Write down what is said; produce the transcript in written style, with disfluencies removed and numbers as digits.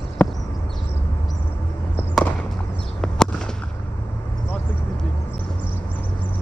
Not 60 feet.